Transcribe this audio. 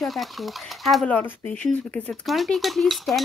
Sure that you have a lot of patience because it's going to take at least 10